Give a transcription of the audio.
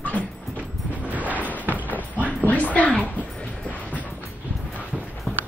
What was that?